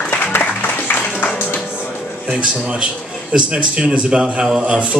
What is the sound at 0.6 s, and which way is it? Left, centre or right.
Music, left.